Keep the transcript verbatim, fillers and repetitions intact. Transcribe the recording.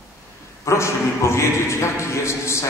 Proszę mi powiedzieć, jaki jest sens.